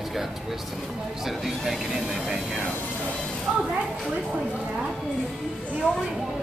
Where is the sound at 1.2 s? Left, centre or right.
Centre.